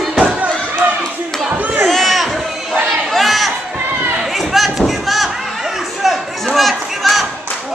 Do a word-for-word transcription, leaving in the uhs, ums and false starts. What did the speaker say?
Yeah! Yeah! He's about to give up! He's about to give up!